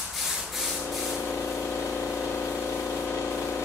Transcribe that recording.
(no speech)